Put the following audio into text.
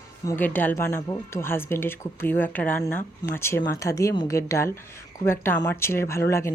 মুগের ডাল বানাবো। তো হাজব্যান্ডের খুব প্রিয় একটা রান্না, মাছের মাথা দিয়ে মুগের ডাল। খুব একটা আমার ছেলের ভালো লাগে।